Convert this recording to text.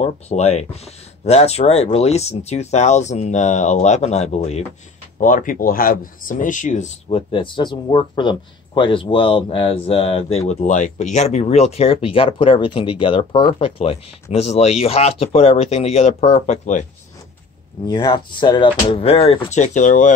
Play. That's right, released in 2011, I believe. A lot of people have some issues with this. It doesn't work for them quite as well as they would like. But you got to be real careful. You got to put everything together perfectly. And this is like, you have to put everything together perfectly. And you have to set it up in a very particular way.